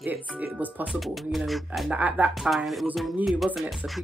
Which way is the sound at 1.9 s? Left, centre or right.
Right.